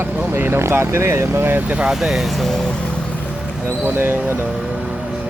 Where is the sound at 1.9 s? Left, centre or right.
Centre.